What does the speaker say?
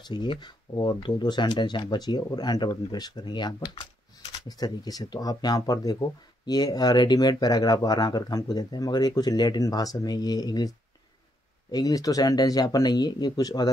चाहिए और दो दो सेंटेंस यहाँ पर चाहिए और enter button press करेंगे यहाँ पर इस तरीके से। तो आप यहाँ पर देखो ये रेडीमेड पैराग्राफ बना करके हमको देते हैं, मगर ये कुछ लैटिन भाषा में, ये इंग्लिश तो सेंटेंस यहाँ पर नहीं है, ये कुछ अदर।